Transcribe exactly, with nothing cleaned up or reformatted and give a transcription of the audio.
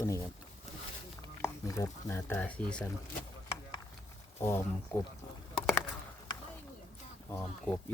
นี่ครับ นี่ครับหน้าตาสีสัน ออมกบ ออมกบ